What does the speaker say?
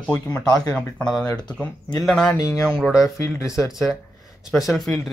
Pokemon டாஸ்க்கை complete பண்ணாதான் எடுத்துக்கும். இல்லைனா நீங்கள் உங்களோட ஃபீல்டு ரிசர்ச்சை ஸ்பெஷல் ஃபீல்டு.